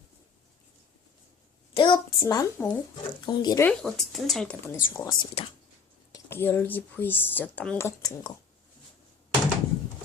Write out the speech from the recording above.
뜨겁지만 뭐 연기를 어쨌든 잘 내보내준 것 같습니다. 여기 열기 보이시죠? 땀 같은 거.